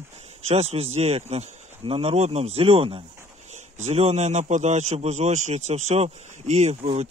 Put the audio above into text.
Сейчас везде, як на народном, зеленое. Зеленое на подачу, без очереди, це все. І